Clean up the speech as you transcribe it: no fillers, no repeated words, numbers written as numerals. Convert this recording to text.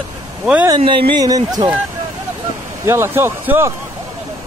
وين نايمين انتو؟ يلا توك توك.